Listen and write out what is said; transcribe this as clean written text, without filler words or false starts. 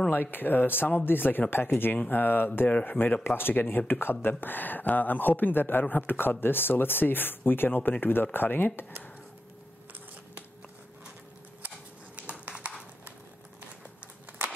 Like some of these, like, you know, packaging, they're made of plastic and you have to cut them. I'm hoping that I don't have to cut this. So let's see if we can open it without cutting it.